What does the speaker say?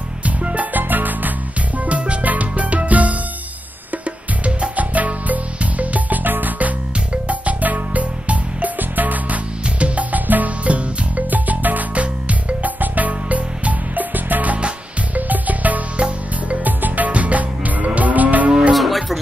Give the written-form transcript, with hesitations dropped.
So like from